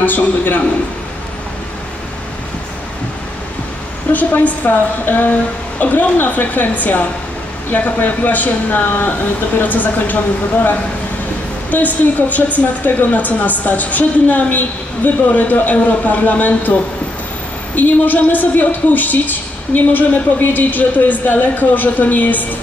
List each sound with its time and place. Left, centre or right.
0.0 s a woman's voice: left
4.1 s a woman's voice: left
17.7 s a woman's voice: left